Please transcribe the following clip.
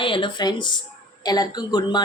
Hello friends, எல்லாருக்கும் good morning.